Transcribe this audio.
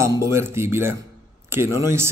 Lambo vertibile che non ho.